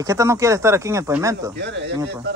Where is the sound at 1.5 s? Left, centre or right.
Right.